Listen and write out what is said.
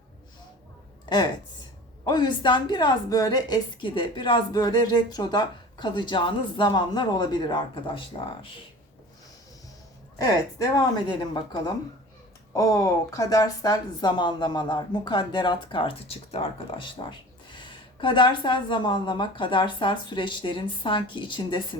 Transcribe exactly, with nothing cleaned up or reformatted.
Evet. O yüzden biraz böyle eskide, biraz böyle retroda kalacağınız zamanlar olabilir arkadaşlar. Evet, devam edelim bakalım. O kadersel zamanlamalar, mukadderat kartı çıktı arkadaşlar. Kadersel zamanlama, kadersel süreçlerin sanki içindesiniz.